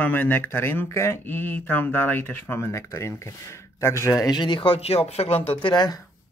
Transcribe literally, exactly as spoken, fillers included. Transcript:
Mamy nektarynkę i tam dalej też mamy nektarynkę. Także jeżeli chodzi o przegląd, to tyle.